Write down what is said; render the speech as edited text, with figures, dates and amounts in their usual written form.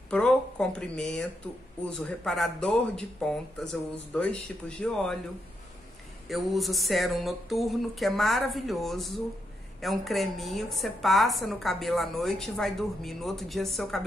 Pro comprimento, uso reparador de pontas, eu uso dois tipos de óleo. Eu uso sérum noturno, que é maravilhoso. É um creminho que você passa no cabelo à noite e vai dormir. No outro dia, seu cabelo